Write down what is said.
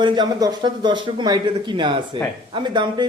যে আমার 10টাতে 10 রকম আইডিয়াতে কিনা আছে, আমি দামটা।